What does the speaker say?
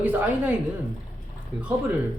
여기서 i9은 그 허브를.